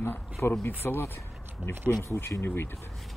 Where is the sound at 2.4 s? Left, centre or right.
Left.